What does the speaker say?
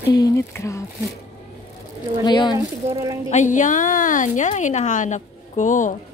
Init, grabe. Ngayon. Lang siguro lang dito. Ayan, yan ang hinahanap ko.